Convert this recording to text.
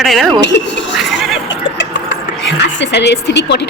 এনে দেবো। আসছে স্যার, এস্থেটিক পটি।